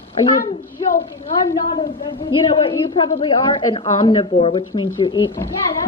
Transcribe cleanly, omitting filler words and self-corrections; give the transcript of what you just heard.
Are you? I'm joking. I'm not a vegetarian. You know what? You probably are an omnivore, which means you eat. Yeah,